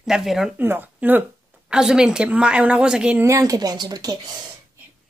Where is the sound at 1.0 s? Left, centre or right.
Right.